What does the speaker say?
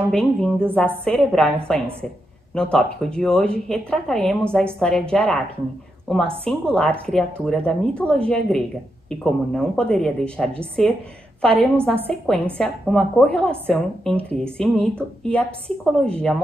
Bem-vindos à Cerebral Influencer. No tópico de hoje, retrataremos a história de Aracne, uma singular criatura da mitologia grega. E como não poderia deixar de ser, faremos na sequência uma correlação entre esse mito e a psicologia.